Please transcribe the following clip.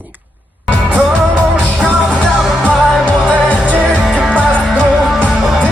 Тому що в тебе має бути тільки best друг.